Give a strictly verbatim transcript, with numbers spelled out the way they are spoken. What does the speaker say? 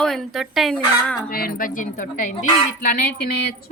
ఎంత తొట్టయింది మా. రెండు బజ్జీ తొట్టు అయింది. ఇది ఇట్లానే తినేయచ్చు.